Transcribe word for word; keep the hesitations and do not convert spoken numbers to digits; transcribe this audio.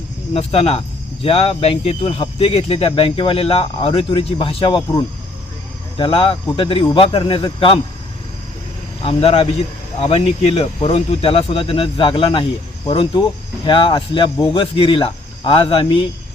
नसताना ज्या बँकेतून हप्ते घेतले त्या बँकेवाल्याला आरेतुरेची भाषा वापरून त्याला कुठंतरी उभा करण्याचं काम आमदार अभिजित आबांनी केलं, परंतु त्यालासुद्धा त्यानं जागला नाही. परंतु ह्या असल्या बोगसगिरीला आज आम्ही.